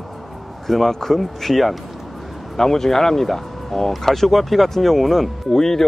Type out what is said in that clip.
그만큼 귀한 나무 중에 하나입니다. 가시오가피 같은 경우는 오히려